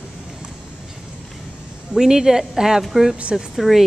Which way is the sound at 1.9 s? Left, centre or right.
Centre.